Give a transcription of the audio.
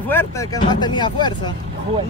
Fuerte, el que más tenía fuerza.